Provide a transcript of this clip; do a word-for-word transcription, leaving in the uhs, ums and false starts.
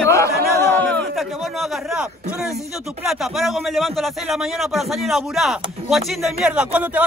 Me frustra nada, me frustra que vos no hagas rap. Yo no necesito tu plata, para algo me levanto a las seis de la mañana para salir a laburar. Guachín de mierda, ¿cuándo te vas?